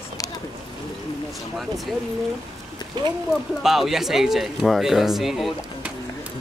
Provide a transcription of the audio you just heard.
It's a mad thing. Bow, yes, AJ. My God. See it.